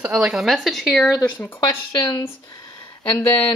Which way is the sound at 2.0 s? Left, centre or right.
Left.